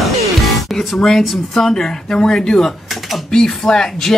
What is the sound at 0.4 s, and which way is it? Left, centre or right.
Music, centre.